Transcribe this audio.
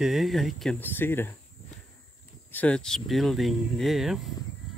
Okay, I can see the church building there.